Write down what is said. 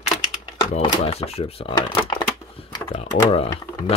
With all the plastic strips. Alright. Gaora.